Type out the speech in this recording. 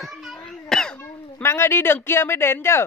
Mạng ơi, đi đường kia mới đến chứ.